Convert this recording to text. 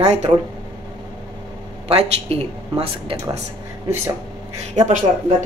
Роль патч и масок для глаз. Ну все, я пошла готовить.